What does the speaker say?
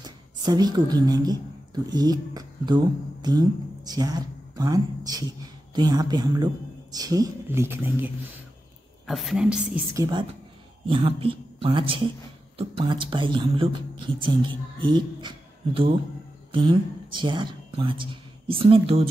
सभी को गिनेंगे तो 1 2 3 4 5 6, तो यहाँ पे हम लोग 6 लिख देंगे। अब फ्रेंड्स इसके बाद यहाँ पे 5 है तो 5 पाई हम लोग खींचेंगे, 1 2 3 4 5। इसमें 2।